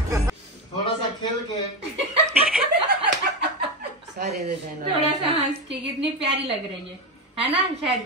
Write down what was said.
थोड़ा सा खेल के, सारे। थोड़ा सा हंस के कितनी प्यारी लग रही है, है ना शायद?